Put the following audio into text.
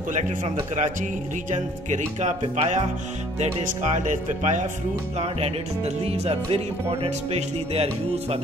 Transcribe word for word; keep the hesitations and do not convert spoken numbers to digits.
Collected from the Karachi region, Carica papaya, that is called as papaya fruit plant, and it is the leaves are very important, especially they are used for